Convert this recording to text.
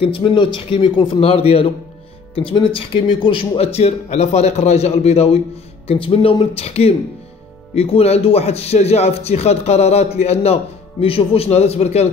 كنتمنوا التحكيم يكون في النهار ديالو، كنتمنى التحكيم ما يكونش مؤثر على فريق الرجاء البيضاوي، كنتمنوا من التحكيم يكون عنده واحد الشجاعة في اتخاذ قرارات، لأن ما يشوفوش نهضة بركان.